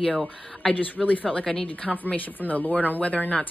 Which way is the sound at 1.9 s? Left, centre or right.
Left.